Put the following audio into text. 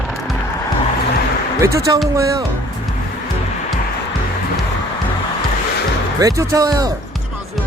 왜 쫓아오는 거예요? 왜 쫓아와요?